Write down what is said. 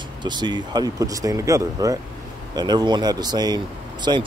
to see how do you put this thing together, right? And everyone had the same.